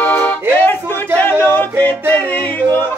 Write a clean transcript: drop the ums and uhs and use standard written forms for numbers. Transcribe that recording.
Escucha lo que te digo.